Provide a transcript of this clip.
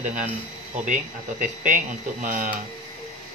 Dengan obeng atau tespeng untuk.